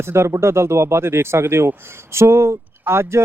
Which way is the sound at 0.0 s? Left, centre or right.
Right.